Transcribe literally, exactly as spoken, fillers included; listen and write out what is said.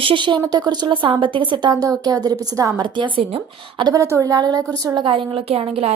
മനുഷ്യക്ഷേമത്തെക്കുറിച്ചുള്ള സാമ്പത്തിക സിദ്ധാന്തമൊക്കെ അവതരിപ്പിച്ചത് അമർത്യ സെന്നും അതുപോലെ തൊഴിലാളികളെക്കുറിച്ചുള്ള കാര്യങ്ങളൊക്കെ ആണെങ്കിൽ.